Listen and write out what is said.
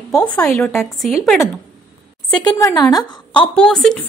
ഫൈലോടാക്സിയിൽ പെടുന്നു. Second one ആണ് opposite.